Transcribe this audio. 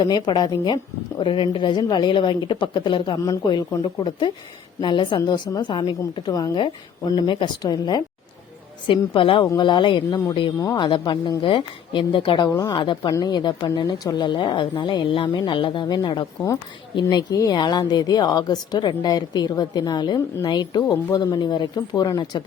படாதீங்க. ஒரு 2 டஜன் வளையலை வாங்கிட்டு பக்கத்தில் இருக்க அம்மன் கோயில் கொண்டு கொடுத்து நல்லா சந்தோஷமாக சாமி கும்பிட்டுட்டு வாங்க. ஒன்றுமே கஷ்டம் இல்லை. சிம்பிளாக உங்களால் என்ன முடியுமோ அதை பண்ணுங்க. எந்த கடவுளும் அதை பண்ணு இதை பண்ணுன்னு சொல்லலை. அதனால எல்லாமே நல்லதாகவே நடக்கும். இன்றைக்கி 7ஆம் தேதி ஆகஸ்ட் 2024 நைட்டு 9 மணி வரைக்கும் பூர நட்சத்திரம்.